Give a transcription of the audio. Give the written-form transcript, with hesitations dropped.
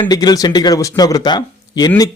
డిగ్రీల సెంటీగ్రేడ్ ఉష్ణోగ్రత ఎన్ని